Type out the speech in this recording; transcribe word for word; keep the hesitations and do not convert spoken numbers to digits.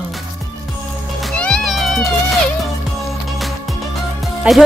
I don't.